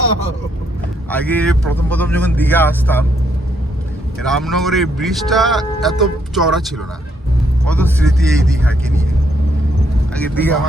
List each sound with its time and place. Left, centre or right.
1.1 s speech: centre
4.2 s speech: centre
10.2 s speech: centre